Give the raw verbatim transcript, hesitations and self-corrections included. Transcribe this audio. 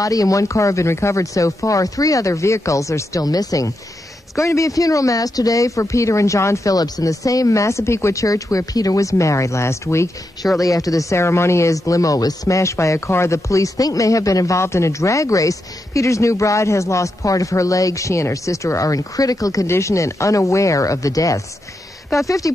Body and one car have been recovered so far. Three other vehicles are still missing. It's going to be a funeral mass today for Peter and John Phillips in the same Massapequa church where Peter was married last week. Shortly after the ceremony, his limo was smashed by a car the police think may have been involved in a drag race. Peter's new bride has lost part of her leg. She and her sister are in critical condition and unaware of the deaths. About fifty